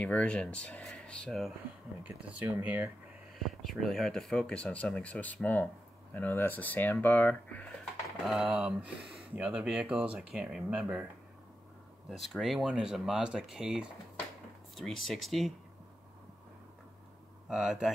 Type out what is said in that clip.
Versions. So let me get the zoom here. It's really hard to focus on something so small. I know that's a Sambar. The other vehicles, I can't remember. This gray one is a Mazda K360.